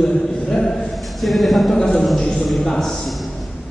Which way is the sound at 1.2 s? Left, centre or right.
Centre.